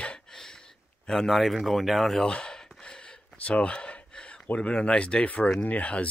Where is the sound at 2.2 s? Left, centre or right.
Centre.